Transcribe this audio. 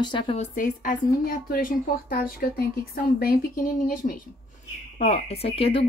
Mostrar pra vocês as miniaturas importadas que eu tenho aqui, que são bem pequenininhas mesmo. Ó, esse aqui é do